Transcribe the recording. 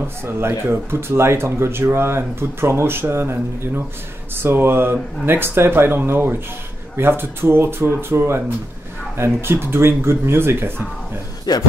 So like put light on Gojira and put promotion, and you know. So next step, I don't know. We have to tour, tour, tour, and keep doing good music, I think. Yeah. Yeah.